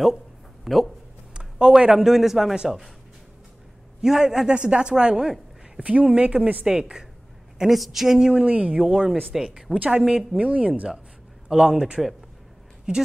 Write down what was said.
Nope, nope. Oh wait, I'm doing this by myself. That's where I learned. If you make a mistake, and it's genuinely your mistake, which I've made millions of along the trip, you just